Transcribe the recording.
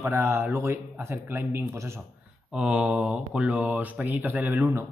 Para luego hacer climbing, pues eso, o con los pequeñitos de level 1.